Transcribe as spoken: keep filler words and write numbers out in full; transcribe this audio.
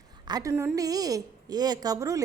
అటు నుండి ఏ కబురు.